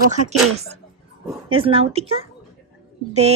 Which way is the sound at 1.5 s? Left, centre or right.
Centre.